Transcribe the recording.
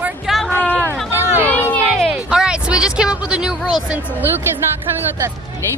We're going. Come on. Dang it. All right, so we just came up with a new rule since Luke is not coming with us.